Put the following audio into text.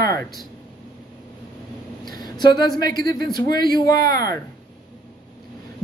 Heart. So it doesn't make a difference where you are.